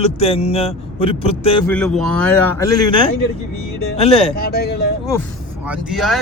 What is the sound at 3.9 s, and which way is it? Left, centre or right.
Speech, centre.